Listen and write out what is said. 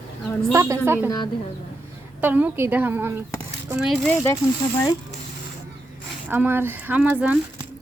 চাপেন চাপেন। না দেখা যায়। তোর মুখেই দেখামো আমি। তুমি এই যে দেখেন সবাই, আমার আমাজান।